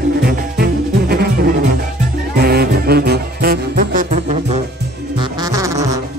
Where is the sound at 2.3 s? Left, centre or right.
Right.